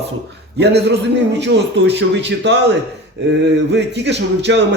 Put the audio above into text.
Я не зрозумів нічого з того, що ви читали. Ви тільки що вивчали.